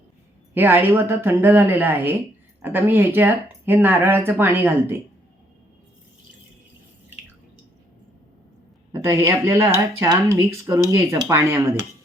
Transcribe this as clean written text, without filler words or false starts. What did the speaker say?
हे आळीव आता थंड झालेलं आहे. आता मी ह्याच्यात हे नारळाचं पाणी घालते. आता हे आपल्याला छान मिक्स करून घ्यायचं पाण्यामध्ये.